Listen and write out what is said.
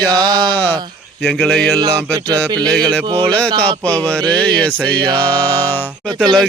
எங்களை எல்லாம் பெற்ற பிள்ளைகளை போல காப்பவரே ஏசையா.